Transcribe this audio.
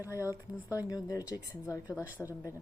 Hayatınızdan göndereceksiniz arkadaşlarım benim.